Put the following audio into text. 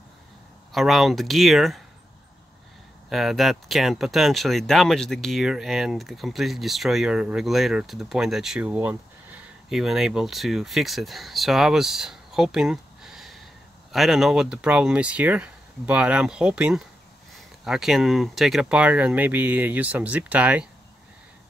around the gear that can potentially damage the gear and completely destroy your regulator to the point that you won't even able to fix it. So I was hoping, I don't know what the problem is here, but I'm hoping I can take it apart and maybe use some zip tie.